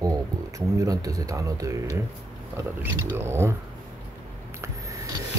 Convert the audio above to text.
Of 종류란 뜻의 단어들 알아두시고요.